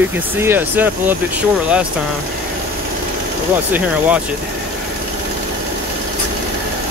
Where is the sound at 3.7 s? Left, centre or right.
Centre.